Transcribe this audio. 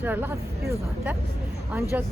Hafifliyor zaten. Ancak.